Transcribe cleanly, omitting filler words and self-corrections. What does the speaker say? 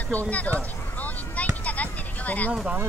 みんなローキックもう一回見たがってるよ。そんなのダメ。